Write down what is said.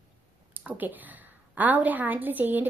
Okay, ആ ഒരു handle ചെയ്യേണ്ടി.